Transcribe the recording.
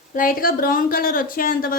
లైట్గా brown colour వచ్చేంత.